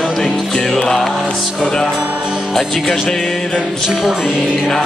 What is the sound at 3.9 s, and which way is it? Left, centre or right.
Music, centre.